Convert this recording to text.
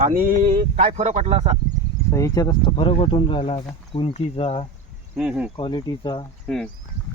आणि काय फरक वाटला असा? तर याच्यातच तर फरक वाटून राहिला आता उंचीचा, क्वालिटीचा.